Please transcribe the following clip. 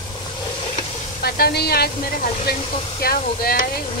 पता नहीं आज मेरे हस्बैंड को क्या हो गया है, उन्हें।